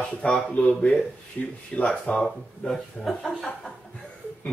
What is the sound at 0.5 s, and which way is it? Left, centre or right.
Speech, left.